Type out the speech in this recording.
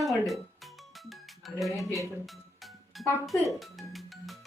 കൊണ്ട്. 10.